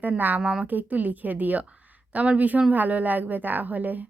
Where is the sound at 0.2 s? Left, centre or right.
Right.